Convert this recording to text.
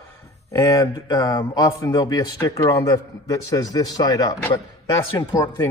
And often there'll be a sticker on that says this side up, but that's the important thing.